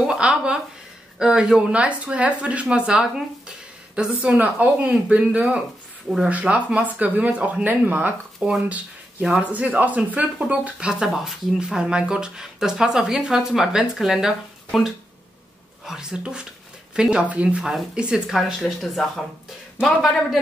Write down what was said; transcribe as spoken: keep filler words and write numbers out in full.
Aber, äh, yo, nice to have, würde ich mal sagen. Das ist so eine Augenbinde oder Schlafmaske, wie man es auch nennen mag. Und ja, das ist jetzt auch so ein Füllprodukt, passt aber auf jeden Fall, mein Gott. Das passt auf jeden Fall zum Adventskalender. Und, oh, dieser Duft, finde ich auf jeden Fall, ist jetzt keine schlechte Sache. Machen wir weiter mit der